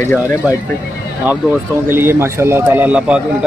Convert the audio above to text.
जा रहे हैं बाइक पे आप दोस्तों के लिए माशाअल्लाह ताला अल्लाह पाक उनका।